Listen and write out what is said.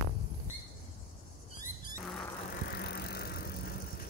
(no speech)